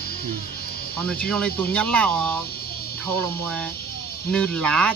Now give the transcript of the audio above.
Ho nws tsis zoo li tus Nyab Laj uas dhau los mus, nws lav.